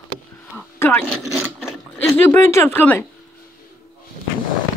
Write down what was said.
Guys, this new paint job's coming.